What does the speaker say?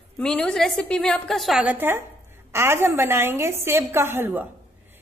मीनूज recipe में आपका स्वागत है। आज हम बनाएंगे सेब का हलवा।